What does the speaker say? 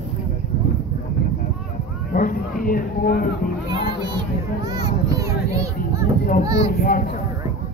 First and 10 for the Tigers at the Lindale 40-yard line.